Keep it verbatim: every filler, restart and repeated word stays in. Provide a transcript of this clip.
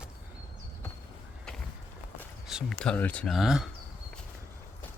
쉼터를 지나.